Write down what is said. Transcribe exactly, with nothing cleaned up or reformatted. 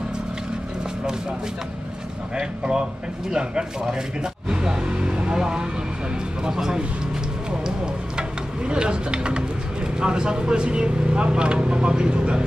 Pulau Utara. Makanya kalau kan aku bilang kan kalau hari-hari genap. Pengolahan kelapa sawit. Oh, ini ada ada satu pula sini apa pabrik juga.